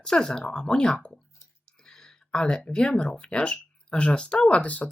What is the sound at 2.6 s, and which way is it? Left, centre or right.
Speech, centre.